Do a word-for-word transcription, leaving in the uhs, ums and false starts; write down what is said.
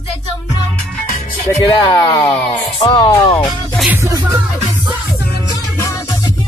Check it out. Oh.